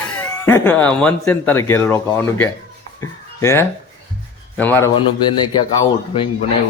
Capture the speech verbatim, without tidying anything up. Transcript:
મન છે ને તારે ઘેર રોકાવાનું કે? હે, અમારા વનુબેને ક્યાંક આવું ડ્રોઈંગ બનાવ્યું.